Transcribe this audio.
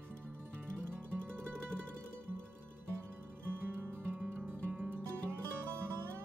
(no speech)